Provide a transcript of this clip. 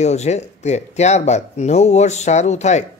છે તે. ત્યારબાદ નવું વર્ષ સારું થાય.